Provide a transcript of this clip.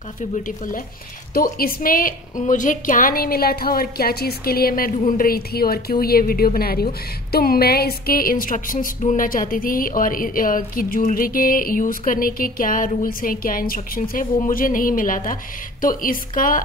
काफ़ी ब्यूटीफुल है। तो इसमें मुझे क्या नहीं मिला था और क्या चीज़ के लिए मैं ढूंढ रही थी और क्यों ये वीडियो बना रही हूँ, तो मैं इसके इंस्ट्रक्शंस ढूंढना चाहती थी और कि ज्वेलरी के यूज़ करने के क्या रूल्स हैं, क्या इंस्ट्रक्शंस हैं, वो मुझे नहीं मिला था। तो इसका